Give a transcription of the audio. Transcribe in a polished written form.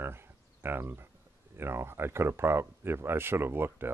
And you know, I could have probably, if I should have looked at.